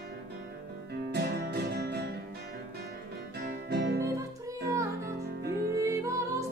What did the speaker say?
Viva Triana, viva.